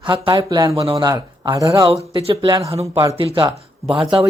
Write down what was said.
हा काय प्लॅन बनवणार? आढळराव त्याचे प्लॅन हाणून पाडतील का? भारताबाई?